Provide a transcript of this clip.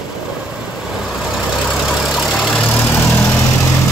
(no speech)